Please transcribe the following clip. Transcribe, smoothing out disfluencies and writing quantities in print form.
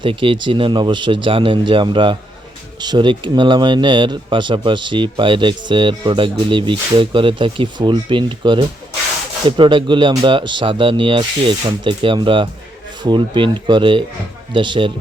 থেকেই চিনেন, অবশ্যই জানেন যে আমরা শরিক মেলামাইনের পাশাপাশি পাইরেক্সের প্রোডাক্টগুলি বিক্রয় করে থাকি ফুল প্রিন্ট করে। এই প্রোডাক্টগুলি আমরা সাদা নিয়ে আসি, এখান থেকে আমরা ফুল প্রিন্ট করে দেশের।